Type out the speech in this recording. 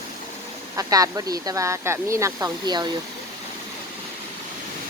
อากาศบ่ดีแต่ว่าก็มีนักท่องเที่ยวอยู่